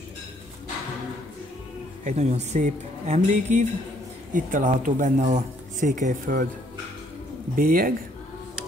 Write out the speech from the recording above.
Egy nagyon szép emlékív. Itt található benne a Székelyföld bélyeg.